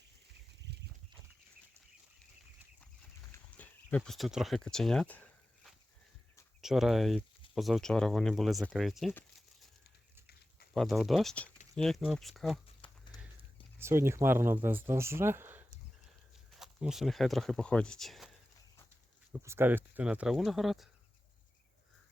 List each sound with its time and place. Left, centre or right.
0.7 s a sound: right
3.3 s a sound: centre
6.6 s speech: centre
10.8 s speech: centre
12.8 s clip-clop: centre
13.7 s speech: centre
19.3 s speech: centre